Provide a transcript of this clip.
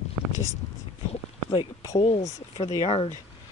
Just like poles for the yard.